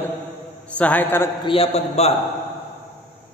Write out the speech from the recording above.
સહાયકારક ક્રિયાપદ બાદ.